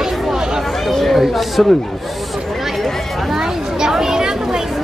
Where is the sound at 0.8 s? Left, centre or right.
Centre.